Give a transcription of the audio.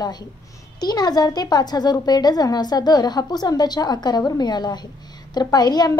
आहे. 3000 ते 5000 रुपये डझन असा दर हापूस आंब्याच्या आकारावर मिळाला आहे. तर पायरी आंब्या.